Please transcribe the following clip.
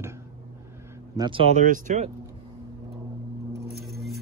And that's all there is to it.